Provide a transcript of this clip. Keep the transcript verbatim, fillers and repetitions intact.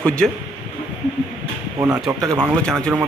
খুঁজছে। ও না, চপটাকে ভাঙলো চানাচুরের মতো।